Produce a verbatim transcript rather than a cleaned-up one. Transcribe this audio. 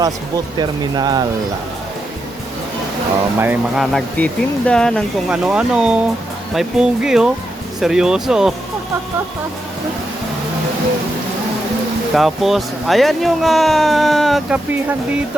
Boat Terminal. Oh, may mga nagtitinda ng kung ano-ano. May pugi oh. Seryoso. Tapos, ayan yung ah, kapihan dito.